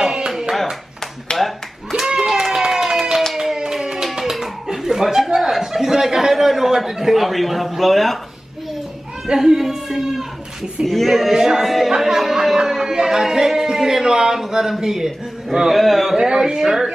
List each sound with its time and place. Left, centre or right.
0.0 s hands: centre
0.3 s hands: centre
1.3 s clapping: centre
2.0 s clapping: centre
3.3 s a sound: centre
9.3 s speech: centre
11.3 s speech: centre
11.9 s a sound: centre
15.8 s speech: centre